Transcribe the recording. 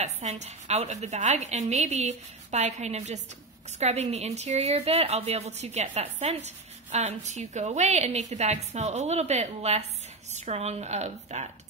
Scent out of the bag, and maybe by kind of just scrubbing the interior a bit, I'll be able to get that scent to go away and make the bag smell a little bit less strong of that.